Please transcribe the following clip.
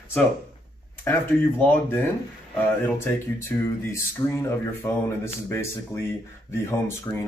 So after you've logged in, it'll take you to the screen of your phone, and this is basically the home screen.